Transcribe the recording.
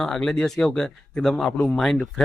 આગલે દિવસ કેવું કે એકદમ આપણું માઇન્ડ.